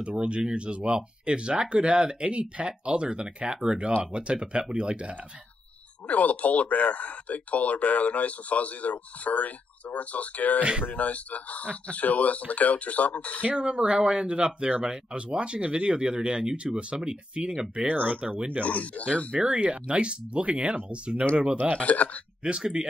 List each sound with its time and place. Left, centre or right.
0.0 s speech: right
6.0 s speech: left
10.6 s speech: right
10.9 s speech: left
13.6 s speech: right
17.8 s speech: right
18.2 s speech: right
18.7 s speech: left
19.4 s speech: right
21.7 s speech: left
22.4 s speech: right